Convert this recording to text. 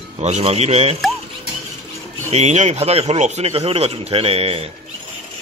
마지막 1회. 이 인형이 바닥에 별로 없으니까 회오리가 좀 되네.